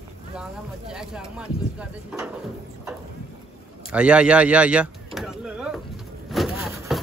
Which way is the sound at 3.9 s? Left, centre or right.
Centre.